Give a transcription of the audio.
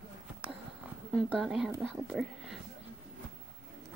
I'm glad I have a helper.